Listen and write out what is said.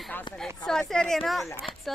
ಸೊಸೆಯರ್ ಏನೋ.